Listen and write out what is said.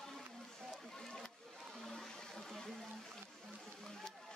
And set the index of the responsibility.